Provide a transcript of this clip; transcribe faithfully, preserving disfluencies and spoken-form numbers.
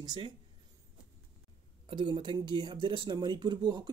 से। अदुगा मथंगी अपडेट असना मणिपुरबु।